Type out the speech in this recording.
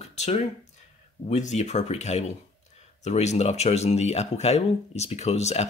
2 with the appropriate cable. The reason that I've chosen the Apple cable is because Apple